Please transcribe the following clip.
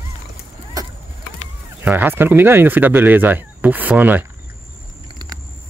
Vai rascando comigo ainda, filho da beleza, aí. Bufando, aí.